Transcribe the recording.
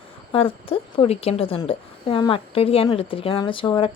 വറുത്ത് പൊടിക്കേണ്ടതുണ്ട്. ഞാൻ മട്ടരിയാണ് എടുത്തിരിക്കുന്നത്. നമ്മൾ ചോറൊക്കെ.